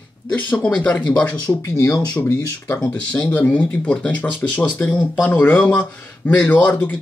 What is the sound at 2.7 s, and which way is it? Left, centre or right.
Speech, left.